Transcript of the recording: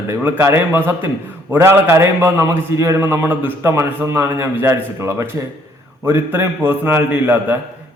ഇവള് കരയുമ്പോൾ സത്യം, ഒരാൾ കരയുമ്പോൾ നമുക്ക് ചിരി വരുമ്പോൾ നമ്മുടെ ദുഷ്ട മനുഷ്യനെന്നാണ് ഞാൻ വിചാരിച്ചിട്ടുള്ളത്. പക്ഷേ ഒരു ഇത്രയും പേഴ്സണാലിറ്റി ഇല്ലാത്ത,